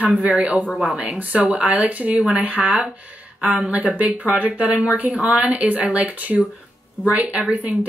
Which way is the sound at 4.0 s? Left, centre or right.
Right.